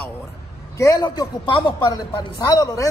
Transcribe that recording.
Ahora, ¿qué es lo que ocupamos para el empanizado, Lorenzo?